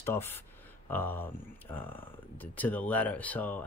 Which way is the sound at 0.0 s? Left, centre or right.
Centre.